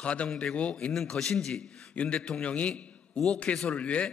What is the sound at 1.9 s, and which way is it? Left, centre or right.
A man's voice, centre.